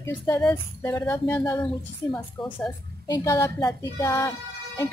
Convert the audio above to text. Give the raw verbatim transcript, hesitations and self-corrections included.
Que ustedes de verdad me han dado muchísimas cosas en cada plática, en